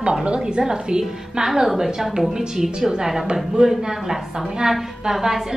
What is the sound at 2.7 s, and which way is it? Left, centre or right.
Speech, right.